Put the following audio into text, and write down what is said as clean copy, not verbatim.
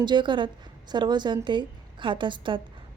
Enjoy करत सर्वजण ते खात असतात.